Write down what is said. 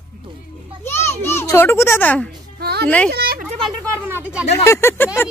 छोटू कूदा था? नहीं। फिर से वर्ल्ड रिकॉर्ड बनाते चल।